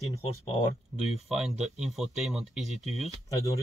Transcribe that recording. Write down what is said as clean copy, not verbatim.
Horsepower. Do you find the infotainment easy to use? I don't